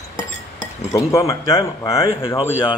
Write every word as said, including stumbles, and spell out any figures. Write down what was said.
Cũng có mặt trái mặt phải. Thì thôi bây giờ.